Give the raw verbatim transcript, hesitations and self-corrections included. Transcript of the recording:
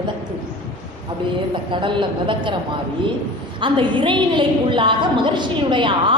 மிதக்குது. அப்படியே இந்த கடல்ல மிதக்கிற மாதிரி அந்த இறைநிலைக்குள்ளாக மகர்ஷியுடைய.